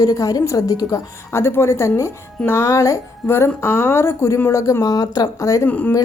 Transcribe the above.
ഒരു കാര്യം ശ്രദ്ധിക്കുക. അതുപോലെ തന്നെ നാളെ വെറും 6 കുരുമുളക് മാത്രം, അതായത്